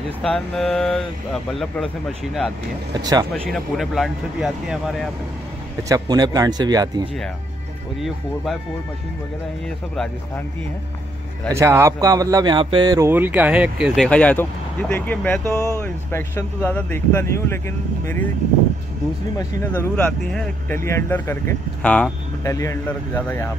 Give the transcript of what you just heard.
राजस्थान बल्लभगढ़ से मशीनें आती हैं। अच्छा। कुछ मशीनें पुणे प्लांट से भी आती हैं हमारे यहाँ पे। अच्छा, पुणे प्लांट से भी आती हैं। जी हाँ। और ये 4x4 machine वगैरह हैं, ये सब राजस्थान की हैं। अच्छा, आपका मतलब यहाँ पे रोल क्या है देखा जाए तो? जी देखिए, मैं तो इंस्पेक्शन तो ज़्यादा देखता नहीं हूँ, लेकिन मेरी दूसरी मशीनें ज़रूर आती हैं, एक टेली हैंडलर करके। हाँ। टेली हैंडलर ज़्यादा यहाँ।